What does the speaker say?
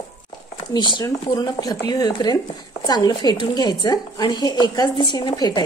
मिश्रण पूर्ण फ्लफी होईपर्यंत चांगलं फेटून घ्यायचं आणि हे एकाच दिशेने फेटायचं.